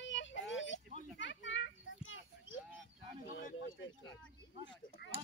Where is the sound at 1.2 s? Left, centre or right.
Left.